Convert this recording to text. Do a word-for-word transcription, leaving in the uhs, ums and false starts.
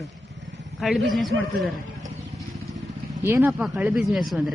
ಕಳ್ಳ ಬಿಸ್ನೆಸ್ ಮಾಡ್ತಿದ್ದಾರೆ. ಏನಪ್ಪ ಕಳ್ಳ ಬಿಸ್ನೆಸ್ ಅಂದರೆ?